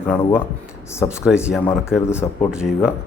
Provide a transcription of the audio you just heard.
കാണുക, സബ്സ്ക്രൈബ് ചെയ്യാൻ മറക്കരുത്, സപ്പോർട്ട് ചെയ്യുക.